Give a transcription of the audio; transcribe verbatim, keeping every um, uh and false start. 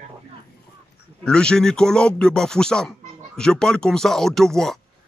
Le gynécologue de Bafoussam, je parle comme ça à haute voix.